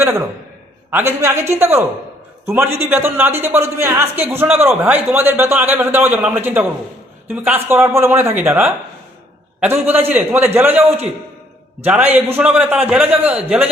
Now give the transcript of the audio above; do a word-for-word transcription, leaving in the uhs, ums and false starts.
না কেন? আগে তুমি আগে চিন্তা করো। তোমার যদি বেতন না দিতে পারো, তুমি আজকে ঘোষণা করো, ভাই, তোমাদের বেতন আগামী মাসে দেওয়া যাবে না, আমরা চিন্তা করবো। তুমি কাজ করার পরে মনে থাকে এটা না? এতদিন কোথায় ছিলে? তোমাদের জেলা যাওয়া উচিত। যারা এই ঘোষণা করে তারা জেলা যাবে, জেলে।